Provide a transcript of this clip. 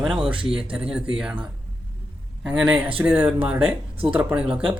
ച്യവന മഹർഷിയെ തിരഞ്ഞെടുക്കുകയാണ്. അങ്ങനെ അശ്വിനി ദേവന്മാരുടെ സൂത്രപ്പണികളൊക്കെ.